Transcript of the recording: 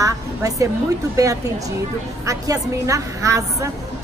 Vai ser muito bem atendido. Aqui as meninas arrasam.